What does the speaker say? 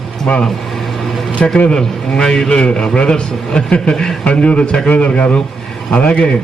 మా చక్రధర్, మా వీళ్ళు బ్రదర్స్ అంజూరు చక్రధర్ గారు, అలాగే.